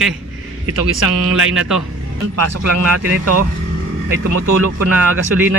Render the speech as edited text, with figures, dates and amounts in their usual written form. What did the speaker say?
Okay, itong isang line na to. Pasok lang natin ito. May tumutulo po na gasolina.